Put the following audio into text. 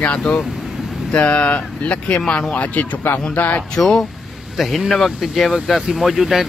سمجهان ٿو ته لکين ماڻهو اچي چڪا هوندا، ڇو ته هن وقت جنهن وقت اسين موجود آهيون.